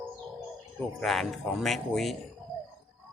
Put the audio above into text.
ลูกหลานของแม่อุ้ย